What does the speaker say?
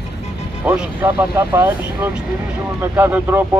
Ως ΚΚΕ στηρίζουμε με κάθε τρόπο.